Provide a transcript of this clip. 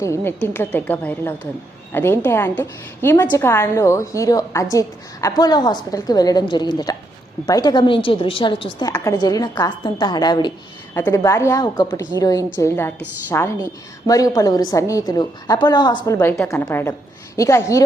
నెట్టింట్లో తెగ వైరల్ అవుతోంది. అదేంటా అంటే ఈ మధ్య కాలంలో హీరో అజిత్ అపోలో హాస్పిటల్కి వెళ్ళడం జరిగిందట. బయట గమనించే దృశ్యాలు చూస్తే అక్కడ జరిగిన కాస్తంత హడావిడి. అతడి భార్య ఒకప్పటి heroine, child artist Shalini మరియు పలువురు సన్నిహితులు అపోలో హాస్పిటల్ బయట కనపడడం. ఇక హీరో